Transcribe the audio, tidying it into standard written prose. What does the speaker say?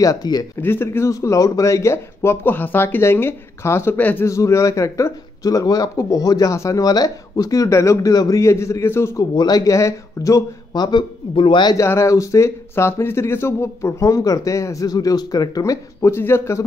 आती है। जिस तरीके से उसको लाउड बनाया गया है वो आपको हंसा के जाएंगे। खासतौर पे एस सूर्य वाला कैरेक्टर जो लगभग आपको बहुत ज़्यादा हंसाने वाला है, उसकी जो डायलॉग डिलीवरी है, जिस तरीके से उसको बोला गया है, जो वहाँ पे बुलवाया जा रहा है उससे साथ में जिस तरीके से वो परफॉर्म करते हैं एस सूर्य उस कैरेक्टर में, वो चीज़ यार कसम।